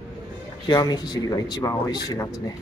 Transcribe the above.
極みひじりが一番美味しいなとね。